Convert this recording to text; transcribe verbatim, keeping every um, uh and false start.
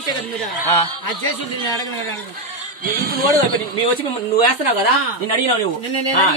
అది చేసి నేను అడగను. ఇప్పుడు నువ్వు అడుగు, మేము వచ్చి మిమ్మల్ని- నువ్వు వేస్తున్నావు కదా, నిన్ను అడిగినావు నువ్వు. నిన్న నేను. ఆ.